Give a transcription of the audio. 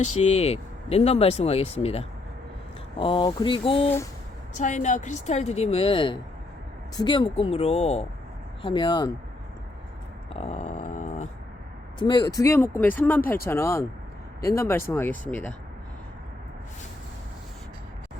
씩 랜덤 발송하겠습니다. 그리고 차이나 크리스탈 드림은 두 개 묶음으로 하면 두 개 묶음에 38,000원 랜덤 발송하겠습니다.